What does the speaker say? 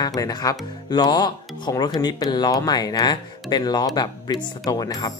ๆเลยนะครับ ล้อของรถคันนี้เป็นล้อใหม่นะ เป็นล้อแบบ Bridgestone นะครับ